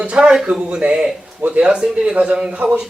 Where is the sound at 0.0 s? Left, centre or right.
Right.